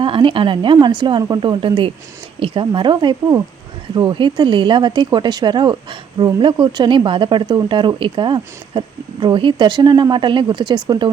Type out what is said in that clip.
అని అనన్య మనసులో అనుకుంటూ ఉంటుంది. ఇక మరోవైపు రోహిత్, లీలావతి, కోటేశ్వరరావు రూమ్లో కూర్చొని బాధపడుతూ ఉంటారు. ఇక రోహిత్ దర్శన్ అన్న మాటల్ని గుర్తు చేసుకుంటూ.